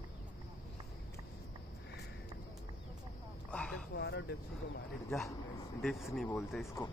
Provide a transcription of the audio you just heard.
जा, डिप्स नहीं बोलते इसको।